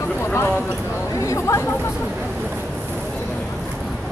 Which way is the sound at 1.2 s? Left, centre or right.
Left.